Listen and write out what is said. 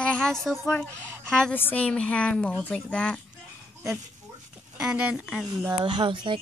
I have so far have the same hand molds like that. And then I love how it's like.